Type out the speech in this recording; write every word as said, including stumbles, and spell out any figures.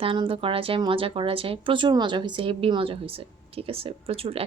আনন্দ করা যায়, মজা করা যায়। প্রচুর মজা হয়েছে, হেভি মজা হয়েছে, ঠিক আছে, প্রচুর।